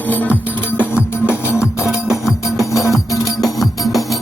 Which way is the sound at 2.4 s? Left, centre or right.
Left.